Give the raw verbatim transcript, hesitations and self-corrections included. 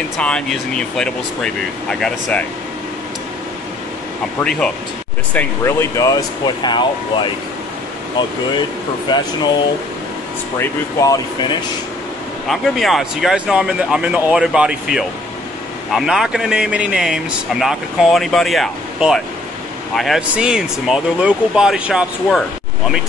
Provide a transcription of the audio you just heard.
Time using the inflatable spray booth, I gotta say, I'm pretty hooked. This thing really does put out like a good professional spray booth quality finish. I'm gonna be honest, you guys know I'm in the, I'm in the auto body field. I'm not gonna name any names. I'm not gonna call anybody out, but I have seen some other local body shops work. Let me